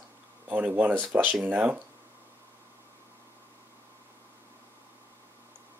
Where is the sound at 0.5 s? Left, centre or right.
Right.